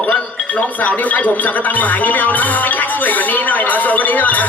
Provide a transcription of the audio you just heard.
ว่าน้องสาวนี่ไอ้ผมสักกระตังหมาอย่างนี้ไม่เอานะ ไม่ใช่สวยกว่านี้หน่อย เอาสวยกว่านี้ใช่ไหม